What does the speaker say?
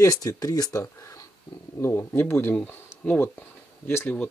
200, 300, ну, не будем, ну вот, если вот.